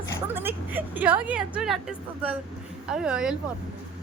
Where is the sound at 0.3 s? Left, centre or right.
Centre.